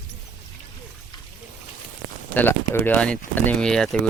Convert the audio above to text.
चला, व्हिडिओ आणि आणि मी आता.